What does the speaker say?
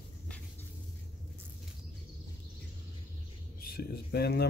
See his band number.